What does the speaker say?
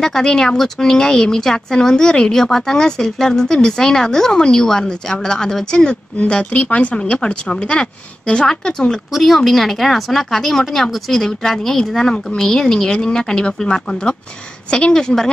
இந்த கதையை ஞாபகம் வச்சுக்கணும் நீங்கள். ஏமி ஜாக்சன் வந்து ரேடியோ பார்த்தாங்க, செல்ஃபில் இருந்தது, டிசைனாக இருந்தது, ரொம்ப நியூவாக இருந்துச்சு, அவ்வளோதான். அதை வச்சு இந்த 3 பாயிண்ட்ஸ் நம்ம இங்கே படிச்சிட்டோம், அப்படி தானே? இந்த ஷார்ட்கட்ஸ் உங்களுக்கு புரியும் அப்படின்னு நினைக்கிறேன். நான் சொன்ன கதையை மட்டும் ஞாபகம் வச்சு இதை விட்டுறாதீங்க, இதுதான் நமக்கு மெயின். இது நீங்கள் எழுதிங்கன்னா கண்டிப்பாக ஃபுல் மார்க் வந்துடும். செகண்ட் கொஸ்டின் பாருங்க.